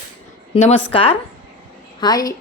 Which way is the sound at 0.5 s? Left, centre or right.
Left.